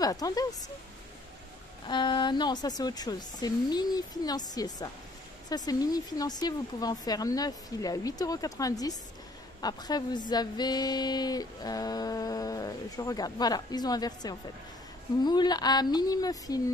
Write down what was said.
Bah, attendez, si. Non, ça c'est autre chose. C'est mini financier, ça. Ça c'est mini financier, vous pouvez en faire 9. Il est à 8,90 €. Après, vous avez... je regarde. Voilà, ils ont inversé en fait. Moule à mini muffin.